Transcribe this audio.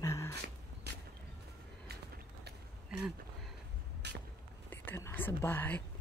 Na. Ayan. Dito na sa bahay.